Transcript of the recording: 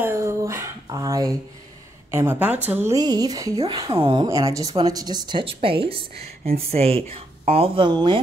Hello, I am about to leave your home, and I just wanted to just touch base and say all the